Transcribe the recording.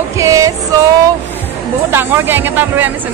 Okay, চ' বহুত ডাঙৰ গেং এটা লৈ আমি।